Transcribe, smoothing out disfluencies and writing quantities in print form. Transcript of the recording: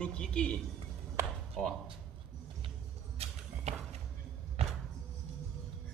Aqui, ó.